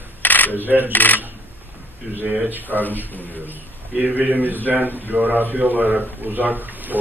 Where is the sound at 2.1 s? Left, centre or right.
Right.